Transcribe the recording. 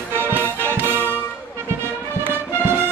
(no speech)